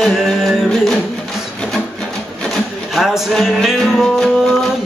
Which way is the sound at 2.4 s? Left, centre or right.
Centre.